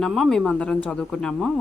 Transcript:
మేమందరం చదువుకున్నాము.